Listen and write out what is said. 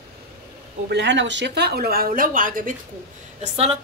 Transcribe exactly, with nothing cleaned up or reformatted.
وبالهنا والشفا. ولو لو عجبتكم السلطة.